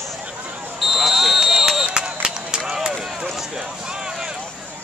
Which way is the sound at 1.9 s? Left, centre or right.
Centre.